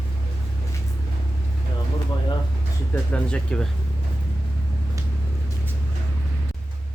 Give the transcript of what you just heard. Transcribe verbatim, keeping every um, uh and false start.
Yağmur bayağı şiddetlenecek gibi.